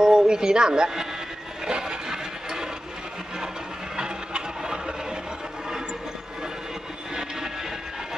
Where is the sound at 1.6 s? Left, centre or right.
Right.